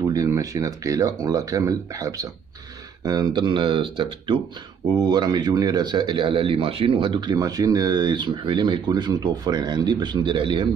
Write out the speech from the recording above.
تولي الماشينه ثقيلة ولا كامل حابسه. نظن استفدتوا، وراهم يجوني رسائل على les machines، وهذوك les machines يسمحوا لي ما يكونوش متوفرين عندي باش ندير عليهم.